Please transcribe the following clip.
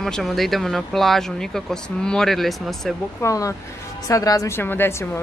Možemo da idemo na plažu, nikako, smorili smo se bukvalno. Sad razmišljamo gde ćemo.